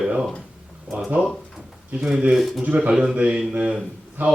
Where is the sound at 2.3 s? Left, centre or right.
Centre.